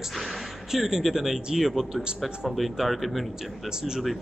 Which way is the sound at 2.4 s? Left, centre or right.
Centre.